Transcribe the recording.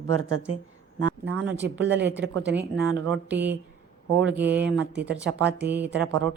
ಬರ್ತೈತಿ. ನಾನು ಚಿಪ್ಪಲದಲ್ಲಿ ಎತ್ತಿಟ್ಕೋತೀನಿ. ನಾನು ರೊಟ್ಟಿ, ಹೋಳಿಗೆ ಮತ್ತು ಈ ಥರ ಚಪಾತಿ, ಈ ಥರ ಪರೋಟ.